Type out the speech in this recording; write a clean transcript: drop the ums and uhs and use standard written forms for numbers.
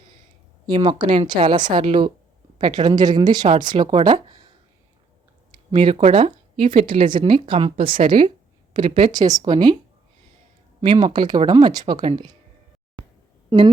ఈ మొక్క నేను చాలాసార్లు పెట్టడం జరిగింది షార్ట్స్లో కూడా. మీరు కూడా ఈ ఫెర్టిలైజర్ని కంపల్సరీ ప్రిపేర్ చేసుకొని మీ మొక్కలకి ఇవ్వడం మర్చిపోకండి. నిన్న.